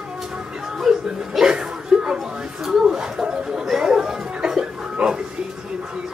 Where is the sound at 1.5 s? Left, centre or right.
Centre.